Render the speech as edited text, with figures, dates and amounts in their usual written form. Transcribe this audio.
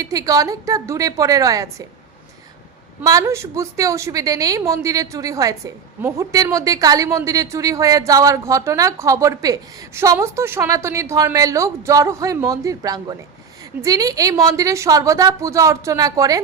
থেকে অনেকটা দূরে পড়ে রয়েছে। মানুষ বুঝতে অসুবিধে নেই মন্দিরে চুরি হয়েছে। মুহূর্তের মধ্যে কালী মন্দিরে চুরি হয়ে যাওয়ার ঘটনা খবর পেয়ে সমস্ত সনাতনী ধর্মের লোক জড়ো হয় মন্দির প্রাঙ্গণে। যিনি এই মন্দিরে সর্বদা পূজা অর্চনা করেন।